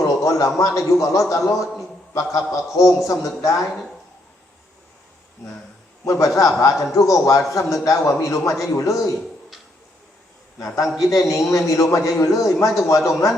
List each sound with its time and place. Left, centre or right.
0.0 s a man's voice: left
6.1 s a man's voice: left
11.0 s a man's voice: left